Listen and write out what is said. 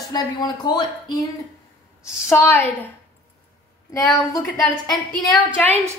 Whatever you want to call it, inside. Now look at that, it's empty now. James,